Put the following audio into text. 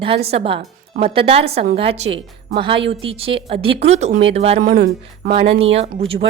विधानसभा मतदारसंघाचे महायुतीचे अधिकृत उमेदवार म्हणून माननीय भुजबळ.